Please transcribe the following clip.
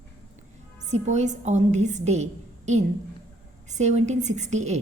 Sepoys on this day in 1768.